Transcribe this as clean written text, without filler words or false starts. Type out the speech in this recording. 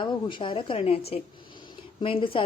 हुशार करण्याचे. मेंदचा.